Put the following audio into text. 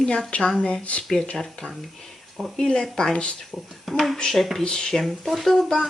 Ziemniaczane z pieczarkami. O ile Państwu mój przepis się podoba,